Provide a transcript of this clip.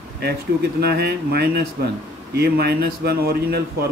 x2 कितना है -1, ये -1 ओरिजिनल।